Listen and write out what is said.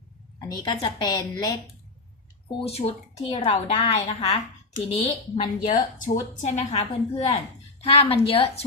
อันนี้ก็จะเป็นเลข คู่ชุดที่เราได้นะคะ ทีนี้มันเยอะชุดใช่ไหมคะเพื่อนๆ ถ้ามันเยอะ